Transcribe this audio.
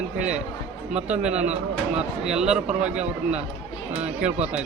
ಅಂಥೇಳಿ ಮತ್ತೊಮ್ಮೆ ನಾನು ಎಲ್ಲರ ಪರವಾಗಿ ಅವ್ರನ್ನ ಕೇಳ್ಕೊತಾ ಇದ್ದೀನಿ.